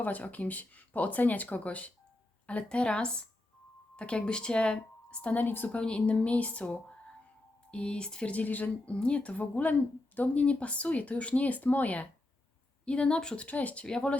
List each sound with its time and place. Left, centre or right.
0.0 s a woman's voice: left
5.7 s speech: centre
13.8 s a woman's voice: centre